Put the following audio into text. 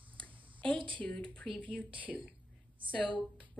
Etude Preview 2. So